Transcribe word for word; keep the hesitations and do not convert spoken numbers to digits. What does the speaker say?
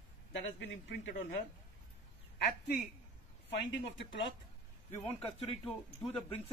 That has been imprinted on her. At the finding of the cloth, we want Kasturi to do the brings.